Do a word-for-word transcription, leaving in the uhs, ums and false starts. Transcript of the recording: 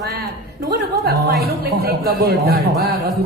มาก หนูก็นึกว่าแบบไฟลูกเล็กๆ ระเบิดใหญ่มากแล้วคือ